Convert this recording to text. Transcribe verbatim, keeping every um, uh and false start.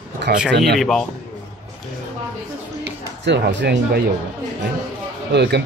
卡全益力包。这个好像应该有，哎，二跟。